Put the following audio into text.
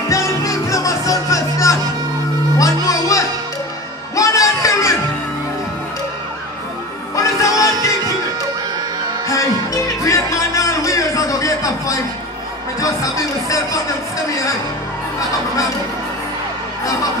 Tell the people about Sumfest that. One more what? One I deal with. What is the one thing for me? Hey, great man always I go get a fight. I just have myself on them semi hey.